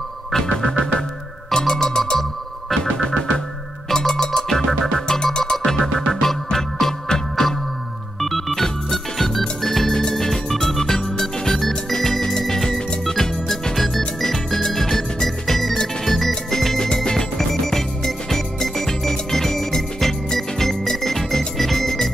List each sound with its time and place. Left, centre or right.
0.3 s music: centre
5.0 s music: centre
5.7 s music: centre
8.6 s music: centre
20.0 s organ: centre